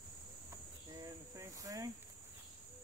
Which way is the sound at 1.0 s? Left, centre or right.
Centre.